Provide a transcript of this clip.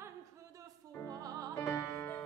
Que de foi.